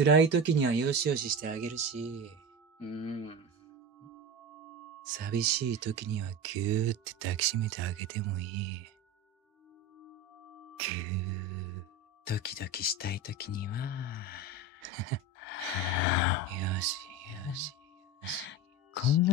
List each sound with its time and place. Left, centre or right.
0.0 s speech: right
4.0 s speech: right
9.9 s singing bowl: left
10.8 s music: right
12.3 s speech: left
14.8 s speech: right
15.3 s music: left
16.5 s speech: right
18.5 s music: left